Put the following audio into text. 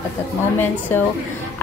At that moment. So